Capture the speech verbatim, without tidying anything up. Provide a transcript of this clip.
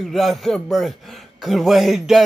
Zuckerberg, 'cause what he does.